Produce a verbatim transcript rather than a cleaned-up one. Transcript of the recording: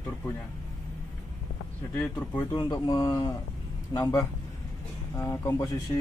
Turbonya. Jadi turbo itu untuk menambah uh, komposisi.